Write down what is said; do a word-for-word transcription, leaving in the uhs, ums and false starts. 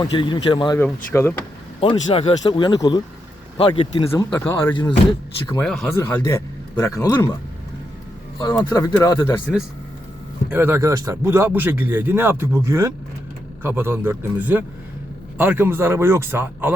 on kere yirmi kere manevra yapıp çıkalım. Onun için arkadaşlar uyanık olun. Park ettiğinizde mutlaka aracınızı çıkmaya hazır halde bırakın, olur mu? O zaman trafikte rahat edersiniz. Evet arkadaşlar, bu da bu şekildeydi. Ne yaptık bugün? Kapatalım dörtlümüzü. Arkamızda araba yoksa alan